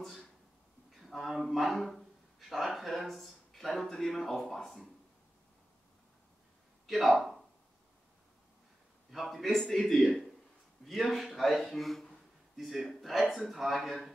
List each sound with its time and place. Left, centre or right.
0.0 s a sound: centre
1.0 s speech: centre
6.9 s speech: centre
9.1 s a man's voice: centre